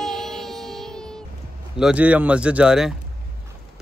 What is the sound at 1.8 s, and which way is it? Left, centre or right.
Speech, centre.